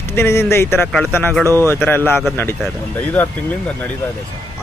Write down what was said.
ದಿನದಿಂದ ಈ ಥರ ಕಳ್ತನಗಳು ಈ ಥರ ಎಲ್ಲ ಆಗೋದು ನಡೀತಾ ಇದೆ? ಒಂದು 5-6 ತಿಂಗಳಿಂದ ನಡೀತಾ ಇದೆ ಸರ್.